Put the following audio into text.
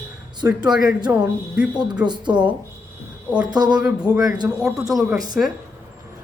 So একটু আগে একজন বিপদগ্রস্ত অর্থাভাবে ভোগা একজন অটো চালক আসছে।